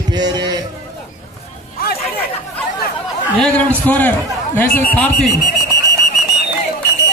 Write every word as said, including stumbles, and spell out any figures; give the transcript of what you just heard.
பேரு. A ground scorer Naisal Karthik.